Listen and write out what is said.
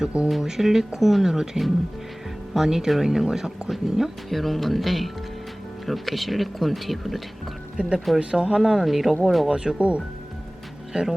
그리고 실리콘으로 된 많이 들어있는 걸 샀거든요. 이런 건데 이렇게 실리콘 팁으로 된 걸. 근데 벌써 하나는 잃어버려가지고 새로.